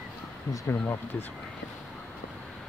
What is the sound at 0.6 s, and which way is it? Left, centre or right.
Speech, left.